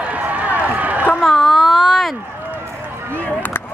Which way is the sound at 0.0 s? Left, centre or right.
Centre.